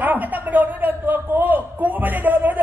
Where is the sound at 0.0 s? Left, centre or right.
Right.